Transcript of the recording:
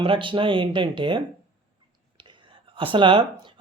సంరక్షణ ఏంటంటే అసలు.